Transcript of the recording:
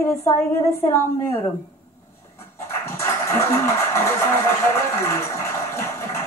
Saygıyla selamlıyorum. Biz de sana başarılar diliyoruz.